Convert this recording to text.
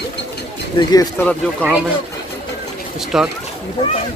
देखिए इस तरफ जो काम है स्टार्ट।